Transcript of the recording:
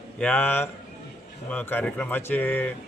ह्या कार्यक्रमाचे.